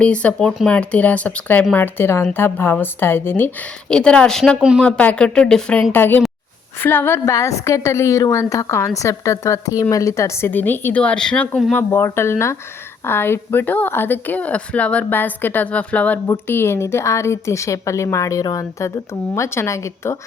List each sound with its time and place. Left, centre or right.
0.0 s speech: centre
3.8 s speech: centre
5.9 s speech: left
7.3 s a woman's voice: left; by 11.6 s centre
11.8 s a woman's voice: left
16.5 s a woman's voice: left